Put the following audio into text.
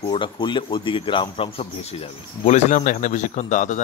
পুরোটা খুললে ওদিকে গ্রাম ফ্রাম সব ভেসে যাবে। বলেছিলাম না এখানে বেশিক্ষণ দাঁড়াতে।